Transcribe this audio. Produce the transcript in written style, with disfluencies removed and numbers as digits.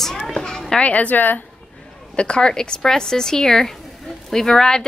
All right, Ezra, the Cart Express is here. We've arrived.